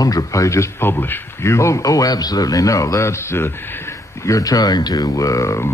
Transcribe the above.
100 pages, publish. You... Oh, absolutely no. That's, you're trying to,